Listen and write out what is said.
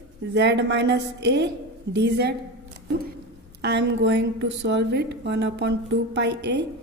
Z minus a dz. I am going to solve it 1 upon 2 pi a.